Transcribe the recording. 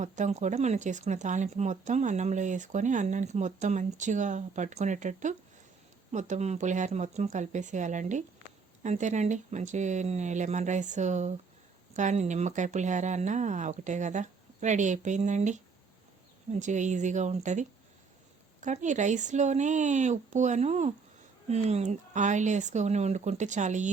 మొత్తం కూడా మనం చేసుకున్న తాలింపు మొత్తం అన్నంలో వేసుకొని అన్నానికి మొత్తం మంచిగా పట్టుకునేటట్టు మొత్తం పులిహోర మొత్తం కలిపేసేయాలండి. అంతేనండి. మంచి లెమన్ రైస్ కానీ నిమ్మకాయ పులిహోర అన్న ఒకటే కదా, రెడీ అయిపోయిందండి. మంచిగా ఈజీగా ఉంటుంది. కానీ రైస్లోనే ఉప్పు అను ఆయిల్ వేసుకొని వండుకుంటే చాలా.